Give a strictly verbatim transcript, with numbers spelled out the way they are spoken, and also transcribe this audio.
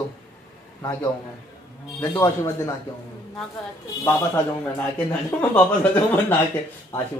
नहा के आऊँ मैं, लड्डू आशीर्वाद दे, नहा के आऊँ मैं, वापस आ जाऊँ मैं, नहा के ना जाऊँ मैं, वापस आ जाऊँ मैं नहा के आशीर्वाद।